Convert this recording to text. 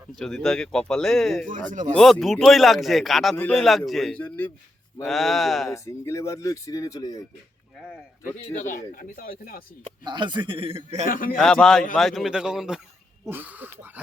যদি তাকে কপালে। ও দুটোই লাগছে, কাটা দুটোই লাগছে। ওই জন্যই। হ্যাঁ। সিঙ্গেলে বাদলে অ্যাক্সিডেন্টে চলে যাইতো, ঠোঁট ছিঁড়ে চলে যাইতো। আমি তো এখানে আসি। হ্যাঁ ভাই, ভাই তুমি দেখো কিন্তু।